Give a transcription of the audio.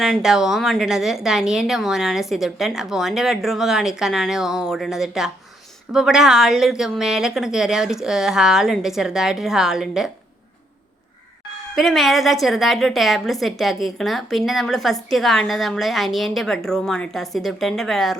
കേട്ടോ ഓൻ മണ്ടണത്. ഇത് അനിയന്റെ മോനാണ് സിദുട്ടൻ. അപ്പോൾ ഓന്റെ ബെഡ്റൂം കാണിക്കാനാണ് ഓൻ ഓടണത് കേട്ടോ. അപ്പോൾ ഇവിടെ ഹാളിൽ മേലൊക്കെ കയറിയ ഒരു ഹാളുണ്ട്, ചെറുതായിട്ടൊരു ഹാളുണ്ട്. പിന്നെ മേലെ ചെറുതായിട്ടൊരു ടേബിൾ സെറ്റാക്കിയിരിക്കണ്. പിന്നെ നമ്മൾ ഫസ്റ്റ് കാണുന്നത് നമ്മൾ അനിയന്റെ ബെഡ്റൂമാണ് കേട്ടോ, സിദുട്ടന്റെ.